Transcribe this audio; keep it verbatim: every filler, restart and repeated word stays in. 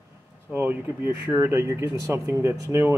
So you could be assured that you're getting something that's new.